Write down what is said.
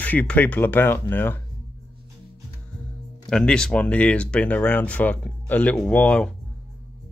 Few people about now. And this one here has been around for a little while.